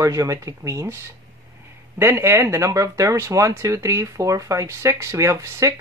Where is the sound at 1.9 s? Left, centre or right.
Right.